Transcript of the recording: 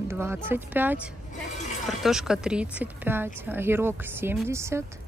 25, картошка 35, огірок 70.